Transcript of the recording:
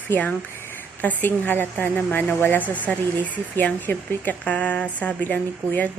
Fyang. Kasing halata naman na wala sa sarili si Fyang. Siyempre kakasabi lang ni Kuya.